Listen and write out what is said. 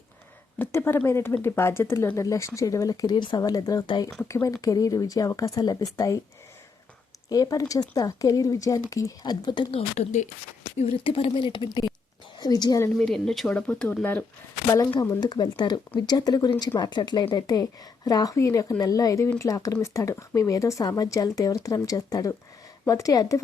వృత్తిపరమైనటువంటి బాధ్యతల్లో నిర్లక్ష్యం చేయడం వల్ల కెరీర్ సవాళ్ళు ఎదురవుతాయి. ముఖ్యమైన కెరీర్ విజయ అవకాశాలు లభిస్తాయి. ఏ పని చేసినా కెరీర్ విజయానికి అద్భుతంగా ఉంటుంది. ఈ వృత్తిపరమైనటువంటి విజయాలను మీరు ఎన్నో చూడబోతూ ఉన్నారు. బలంగా ముందుకు వెళ్తారు. విద్యార్థుల గురించి మాట్లాడలేదైతే రాహు ఈయన యొక్క నెలలో 5 ఇంట్లో ఆక్రమిస్తాడు. మీ మేధో సామర్థ్యాలు తీవ్రతరం చేస్తాడు. మొదటి అర్ధ.